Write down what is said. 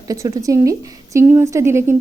একটা ছোটো চিংড়ি মাছটা দিলে কিন্তু।